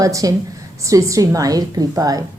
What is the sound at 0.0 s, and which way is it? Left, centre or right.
A woman's voice, right.